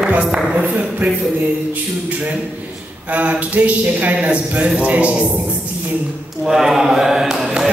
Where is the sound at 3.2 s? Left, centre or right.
Right.